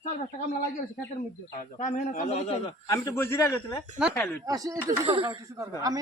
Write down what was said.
4-5টা কামলা লাগিয়ে আছে ক্ষেতের মধ্যে। তা আমি এখানে কামলা দিতে আমি তো বজিরা লইতলে। না, একটু শুকার খাও, একটু শুকার খাও। আমি।